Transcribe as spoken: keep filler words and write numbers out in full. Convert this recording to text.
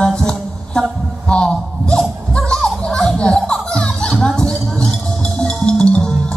ราเชนกับ พอ นี่เจ้าเล่ห์ใช่ไหมฉันบอกว่า ราเชน